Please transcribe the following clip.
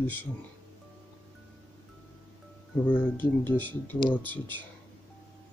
Написан V1 1020.